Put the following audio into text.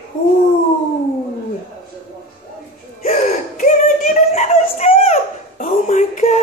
Ooh. Can I get another step? Oh my God.